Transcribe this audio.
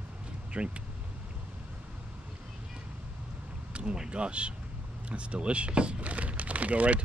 Drink. Oh my gosh, that's delicious. You go right to